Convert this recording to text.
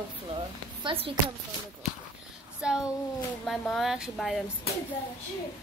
Floor. First we come from the grocery. So my mom actually buy them stuff.